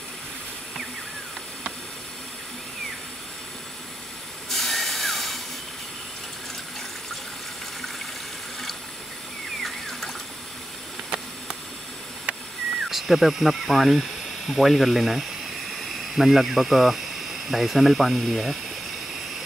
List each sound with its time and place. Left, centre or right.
4.5 s a sound: centre
9.6 s water: centre
12.9 s speech: centre